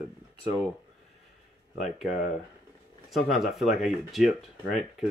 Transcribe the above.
So, like, sometimes I feel like I get gypped, right?